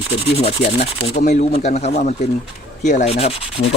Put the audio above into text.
เป็นที่หัวเทียนนะผมก็ไม่รู้เหมือนกันนะครับ ว่ามันเป็นที่อะไรนะครับผมก็